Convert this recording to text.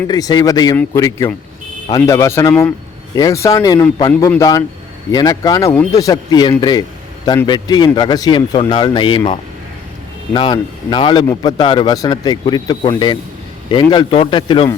நன்றி செய்வதையும் குறிக்கும். அந்த வசனமும் எஹ்சான் எனும் பண்பும் தான் எனக்கான உந்து சக்தி என்று தன் வெற்றியின் ரகசியம் சொன்னாள் நயீமா. நான் 4:36 வசனத்தை குறித்து கொண்டேன். எங்கள் தோட்டத்திலும்